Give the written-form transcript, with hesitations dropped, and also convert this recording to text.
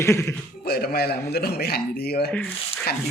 เปิดทำไมล่ะมึงก็ต้องไปหั่นอยู่ดีเว้ยหั่น